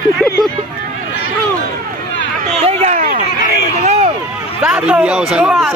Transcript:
Tiga. Satu, dari Biau sana, dua,